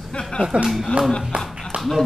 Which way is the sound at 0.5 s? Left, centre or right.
Right.